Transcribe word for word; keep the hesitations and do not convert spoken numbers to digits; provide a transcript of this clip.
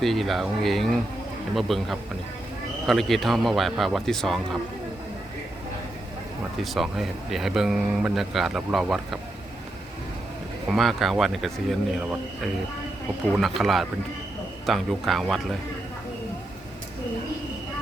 ที่หลาองเองให้มาเบิ่งครับวันนี้ ภารกิจเฮามาไหว้พระวัดที่สองครับ วัดที่สองให้เดี๋ยวให้เบิ่งบรรยากาศรอบๆวัดครับ ผมมากลางวัดนี่ก็สิเห็นนี่ละวัดไอ้พ่อปู่นาคราชเพิ่น ตั้งอยู่กลางวัดเลย